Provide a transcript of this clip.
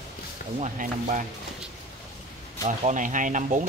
Đúng rồi, 253. Rồi con này 254.